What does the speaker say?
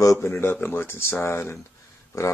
Opened it up and looked inside, but I